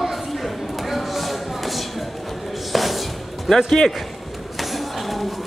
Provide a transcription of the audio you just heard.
ナイスキック。